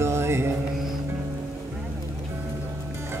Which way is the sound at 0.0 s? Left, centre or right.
Right.